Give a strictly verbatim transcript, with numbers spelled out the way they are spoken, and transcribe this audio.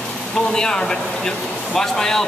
Pulling the arm, but you watch my elbow.